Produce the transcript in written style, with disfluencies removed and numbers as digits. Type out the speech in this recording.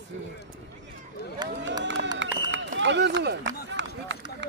Победили!